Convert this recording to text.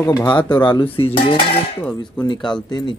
भात और आलू सीज गए हैं दोस्तों, अब इसको निकालते हैं।